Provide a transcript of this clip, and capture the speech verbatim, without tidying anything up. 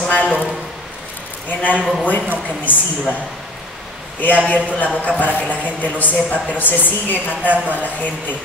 Malo en algo bueno que me sirva. He abierto la boca para que la gente lo sepa, pero se sigue matando a la gente.